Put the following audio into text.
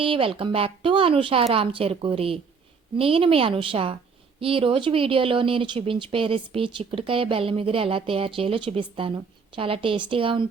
Welcome back to Anusha Ram Cherukuri. నేను మీ అనుష. ఈరోజు వీడియోలో నేను చూపించే రెసిపీ చిక్కుడుకాయ బెల్లం ఇగురు ఎలా తయారు చేయాలో చూపిస్తాను. చాలా టేస్టీగా.